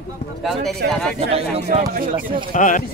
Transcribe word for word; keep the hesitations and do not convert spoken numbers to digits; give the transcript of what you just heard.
Counted isa, counted isa.